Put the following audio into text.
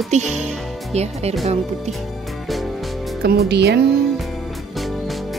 Putih ya, air bawang putih. Kemudian.